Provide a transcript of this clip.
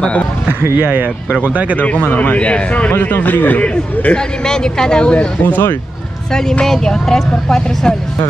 Ya, pero con tal que te lo comas normal. Ya. ¿Cuánto está un suribio? Sol y medio cada uno. ¿Un sol? Sol y medio, 3 por 4 soles.